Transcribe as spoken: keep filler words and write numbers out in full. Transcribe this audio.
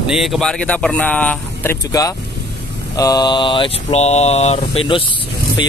Ini kemarin kita pernah trip juga, uh, explore Pinus.